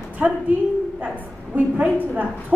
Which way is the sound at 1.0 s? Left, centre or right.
Right.